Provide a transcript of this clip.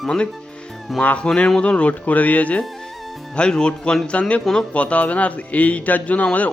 মানে মাখনের মতন রোড করে দিয়েছে ভাই। রোড কন্ডিশান নিয়ে কোনো কথা হবে না। আর এইটার জন্য আমাদের।